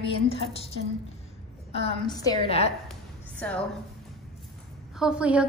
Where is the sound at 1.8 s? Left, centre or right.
Centre.